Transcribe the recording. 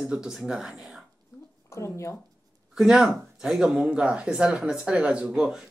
또 생각 안 해요. 그럼요. 그냥 자기가 뭔가 회사를 하나 차려가지고.